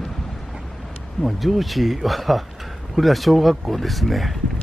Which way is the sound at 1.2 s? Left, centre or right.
Centre.